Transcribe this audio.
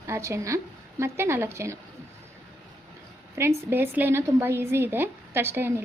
ಆರು ಚೈನ್ನ ಮತ್ತು ನಾಲ್ಕು chain. Friends, base line ತುಂಬ ಈಸಿ ಇದೆ, ಕಷ್ಟ ಏನಿಲ್ಲ.